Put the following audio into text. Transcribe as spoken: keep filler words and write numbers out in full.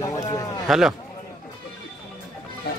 Hello.